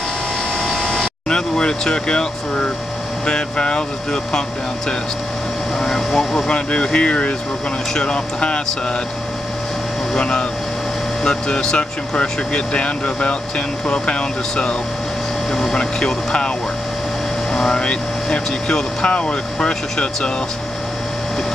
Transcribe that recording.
Another way to check out for bad valves is do a pump down test. Alright, what we're going to do here is we're going to shut off the high side. We're going to let the suction pressure get down to about 10-12 pounds or so. Then we're going to kill the power. Alright, after you kill the power, the compressor shuts off. The